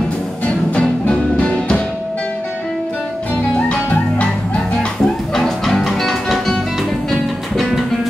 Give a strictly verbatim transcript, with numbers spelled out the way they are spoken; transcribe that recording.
(no speech)